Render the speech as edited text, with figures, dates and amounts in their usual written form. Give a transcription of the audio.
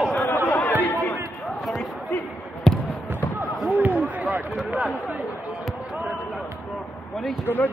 One each, got no.